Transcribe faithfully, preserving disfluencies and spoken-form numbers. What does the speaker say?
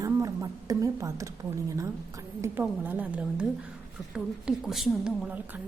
Grammar மட்டுமே பார்த்துட்டு போனீங்கன்னா கண்டிப்பாக உங்களால் அதில் வந்து ஒரு டுவெண்ட்டி கொஷின் வந்து உங்களால் கண்டிப்பாக.